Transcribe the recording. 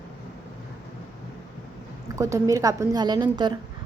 कोथिंबीर कापून झाल्यानंतर.